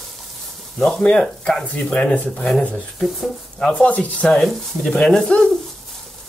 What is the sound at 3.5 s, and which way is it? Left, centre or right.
Speech, centre.